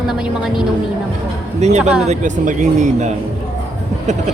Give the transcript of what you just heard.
Naman yung mga ninong-ninang ko. Hindi niya ba na-request na maging ninang?